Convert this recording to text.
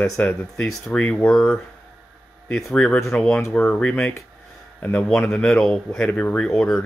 I said that these three were, the three original ones were a remake, and the one in the middle had to be reordered.